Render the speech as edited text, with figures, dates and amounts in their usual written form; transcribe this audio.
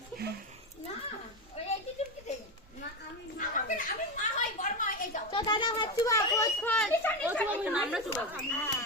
চ দাদা, হাত চুবা, খোঁজ খোঁজ। ও চুবাবো না, আমরা চুবাবো।